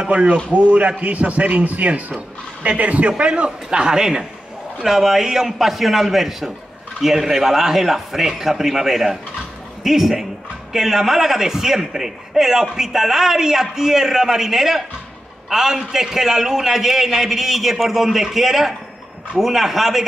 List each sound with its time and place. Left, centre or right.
0.1 s a man's voice: right; by 20.1 s centre